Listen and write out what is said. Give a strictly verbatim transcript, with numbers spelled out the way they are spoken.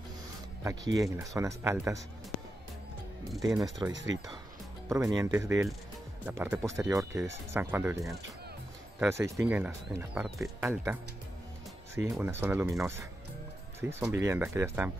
Aquí en las zonas altas de nuestro distrito, provenientes de la parte posterior que es San Juan de Lurigancho. Tal se distingue en la, en la parte alta, ¿sí? Una zona luminosa, ¿sí? Son viviendas que ya están.